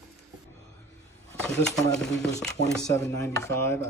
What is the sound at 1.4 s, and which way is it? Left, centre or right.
Speech, centre.